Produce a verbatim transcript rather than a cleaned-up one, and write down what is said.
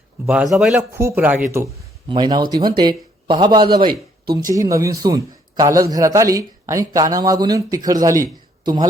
बाळजाबाईला खूप राग येतो. मैनावती म्हणते, पहा बाळजाबाई, तुमची ही नवीन सून कालच घरात आली आणि कानामागून येऊन तिखट झाली. तुम्हाला.